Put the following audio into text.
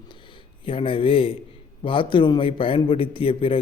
எனவே பாத்ரூமை பயன்படுத்திய பிறகு.